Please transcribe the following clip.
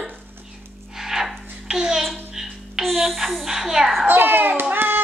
เกียร์เกียร์สีเขียว โอ้โห